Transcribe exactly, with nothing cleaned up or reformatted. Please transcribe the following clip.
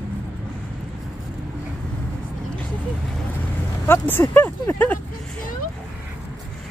Oops.